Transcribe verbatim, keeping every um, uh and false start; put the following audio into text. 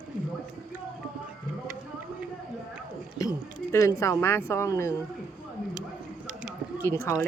ตื่นเช้ามาซองหนึ่ง กินข้าว